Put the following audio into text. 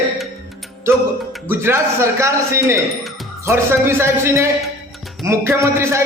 તો ગુજરાત સરકારશ્રીને, હર્ષ સંઘવી સાહેબશ્રીને, મુખ્યમંત્રી સાહેબ.